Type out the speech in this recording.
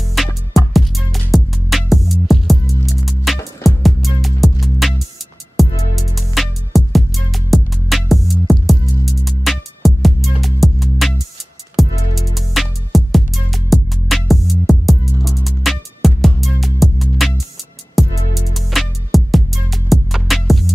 (no speech)